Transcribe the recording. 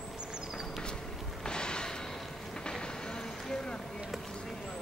Kerran pienellä sillalla.